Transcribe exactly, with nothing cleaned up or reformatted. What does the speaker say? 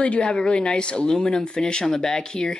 Really do have a really nice aluminum finish on the back here.